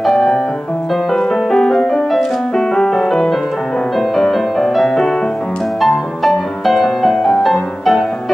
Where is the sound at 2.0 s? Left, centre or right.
Centre.